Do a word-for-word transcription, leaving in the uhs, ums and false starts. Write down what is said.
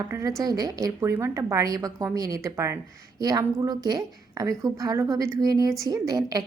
আপনারা চাইলে এর পরিমাণটা বাড়িয়ে বা কমিয়ে নিতে পারেন। এই আমগুলোকে আমি খুব ভালোভাবে ধুয়ে নিয়েছি। দেন।